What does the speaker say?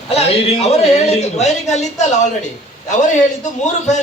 ಅಲ್ಲ, ಅವರು ಹೇಳಿದ್ದು ವೈರಿಂಗ್ ಅಲ್ಲಿ ಇತ್ತಲ್ಲ ಆಲ್ರೆಡಿ. ಅವರು ಹೇಳಿದ್ದು ಮೂರು ಫ್ಯಾನ್.